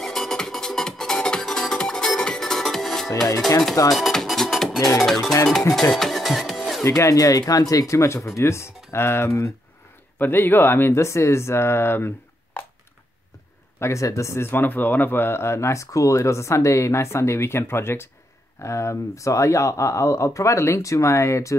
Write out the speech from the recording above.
So yeah, you can start. There you go. You can. You can, yeah. You can't take too much of abuse. But there you go. I mean, this is like I said, this is one of a nice, cool. It was a nice Sunday weekend project. So yeah, I'll provide a link to